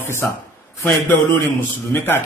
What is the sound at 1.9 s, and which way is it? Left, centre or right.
Speech, left.